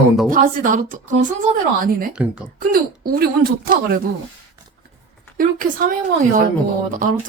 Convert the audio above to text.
나온다고? 다시 나루토. 그럼 순서대로 아니네? 그러니까. 근데 우리 운 좋다 그래도. 이렇게 3인방이 나오고 3인방 나오네. 나루토.